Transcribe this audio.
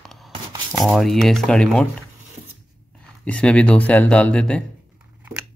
और ये इसका रिमोट, इसमें भी दो सेल डाल देते हैं।